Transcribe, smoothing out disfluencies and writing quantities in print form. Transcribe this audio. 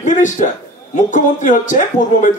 Minister, মুখ্যমন্ত্রী হচ্ছে পূর্ব।